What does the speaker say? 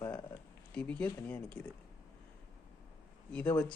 டிவிக்கே தனியாக நிற்கிது. இதை வச்சு.